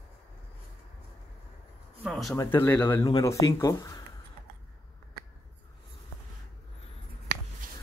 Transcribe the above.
Vamos a meterle la del número 5.